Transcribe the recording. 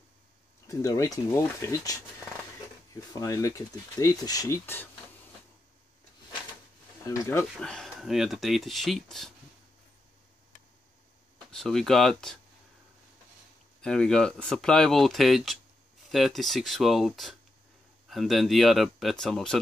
In the rating voltage, if I look at the data sheet, there we go, we have the data sheet. So we got, there we go, supply voltage 36 volt, and then the other bits up. So